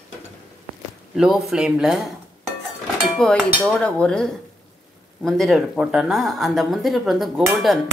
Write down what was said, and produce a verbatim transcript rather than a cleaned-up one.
Low ஃப்ளேமில். இப்போது இதோட ஒரு முந்திரி போட்டோன்னா அந்த முந்திரி வந்து கோல்டன்.